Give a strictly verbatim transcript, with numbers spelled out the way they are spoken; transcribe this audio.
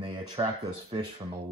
They attract those fish from a